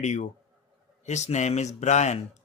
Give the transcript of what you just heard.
You. His name is Brian.